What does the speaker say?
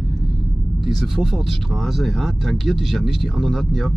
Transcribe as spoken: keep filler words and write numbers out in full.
Diese Vorfahrtsstraße, ja, tangiert dich ja nicht. Die anderen hatten ja